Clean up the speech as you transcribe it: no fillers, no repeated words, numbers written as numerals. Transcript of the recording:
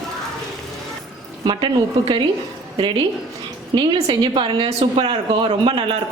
Mutton உப்பு கறி ready. நீங்களும் செஞ்சு பாருங்கள், சூப்பராக இருக்கும், ரொம்ப நல்லாயிருக்கும்.